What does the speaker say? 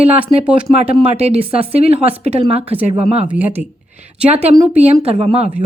લાશને postmortem માટે Deesa civil હોસ્પિટલમાં ખસેડવામાં આવી હતી, જ્યાં તેમનું પીએમ કરવામાં આવ્યું.